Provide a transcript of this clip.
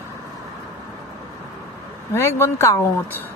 Rienk bann 40.